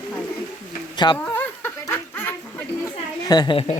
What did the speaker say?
ครับ